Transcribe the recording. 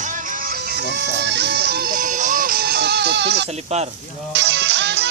Kopilo slipper.